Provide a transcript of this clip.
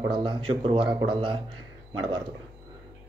ಕೊಡಲ್ಲ, ಶುಕ್ರವಾರ ಕೊಡಲ್ಲ, ಮಾಡಬಾರ್ದು.